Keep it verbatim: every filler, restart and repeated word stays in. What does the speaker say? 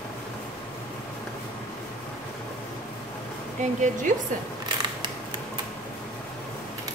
And get juicing.